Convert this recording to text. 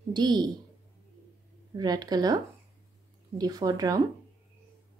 D. Red color, D for drum.